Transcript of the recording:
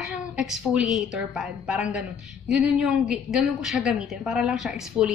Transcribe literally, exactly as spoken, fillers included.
Parang exfoliator pad. Parang ganun. Ganun yung, ganun ko siya gamitin. Para lang siyang exfoliator.